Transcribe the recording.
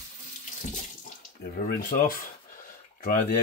Give it a rinse off. Dry the